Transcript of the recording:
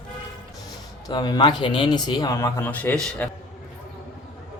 তো আমি মাখিয়ে নিয়ে নিছি, আমার মাখানো শেষ।